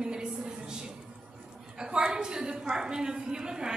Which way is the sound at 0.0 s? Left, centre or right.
Centre.